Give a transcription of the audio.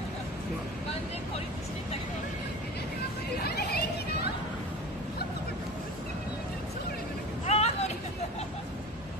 完全孤立してったけど。あー。